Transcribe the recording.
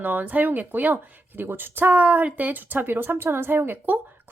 원 사용했고요. 그리고 주차할 때 주차비로 3,000원 사용했고,